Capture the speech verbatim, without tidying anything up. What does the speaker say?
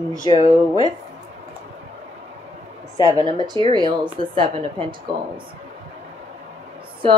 Joe with the Seven of Materials, the Seven of Pentacles. So.